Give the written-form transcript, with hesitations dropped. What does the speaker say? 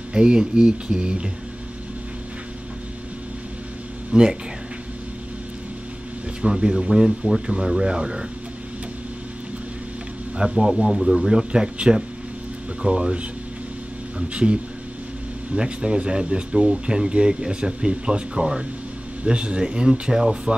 A and E keyed NIC. It's going to be the WAN port to my router. I bought one with a Realtek chip because I'm cheap. Next thing is add this dual 10 gig SFP plus card. This is an Intel